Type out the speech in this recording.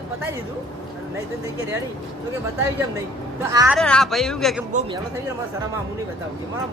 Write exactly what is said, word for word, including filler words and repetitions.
બતાવી દીધું નહીં તો કે રેડી તો કે બતાવી કેમ નહીં? તો આરે આ ભાઈ એવું કે બહુ મહેનત થઈ ગઈ, મારા શરમ, હું નહીં બતાવું કે મારા.